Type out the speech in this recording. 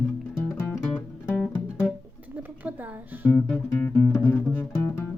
Ти не попадаєш.